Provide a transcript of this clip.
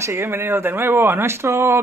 Y bienvenidos de nuevo a nuestro